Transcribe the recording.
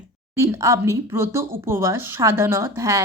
দিন আপনি ব্রত, উপবাস, সাধনা, ধ্যান।